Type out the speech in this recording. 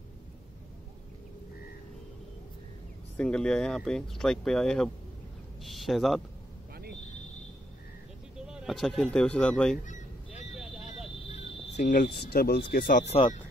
Single लिया यहाँ पे, स्ट्राइक पे आए हैं शहजाद। अच्छा खेलते हुए शहजाद भाई, सिंगल्स डबल्स के साथ साथ।